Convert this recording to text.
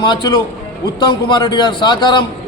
మార్చులు ఉత్తమ్ కుమార్ రెడ్డి గారి సహకారం.